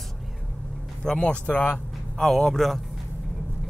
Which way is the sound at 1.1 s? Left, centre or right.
Left.